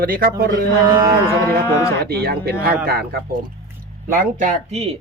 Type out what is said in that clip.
วัสดีครับพ่อเรืองสวัสดีครับผมสวัสดีอย่างเป็นทางการครับผม หลังจากที่